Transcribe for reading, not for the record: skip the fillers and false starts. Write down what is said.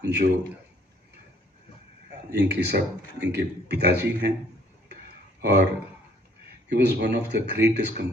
जो इनकी सब इनके पिताजी हैं और he was one of the greatest.